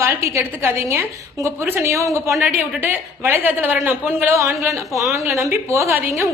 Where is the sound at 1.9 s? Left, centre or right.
Right.